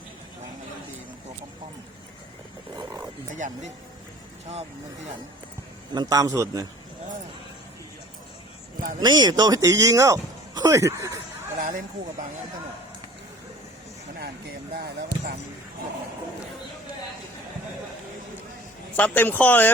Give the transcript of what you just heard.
บางอารมณ์ดีมันตัวป้อมๆขยันดิ ชอบมันขยัน มันตามสุดเนี่ย เออเวลาเล่น นี่ตัวพี่ตียิงแล้วเฮ้ย เวลาเล่นคู่กับบางมันสนุก มันอ่านเกมได้แล้วมันตามสุด ซัดเต็มข้อเลย